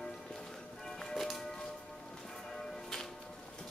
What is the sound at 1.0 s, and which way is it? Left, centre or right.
Music, centre.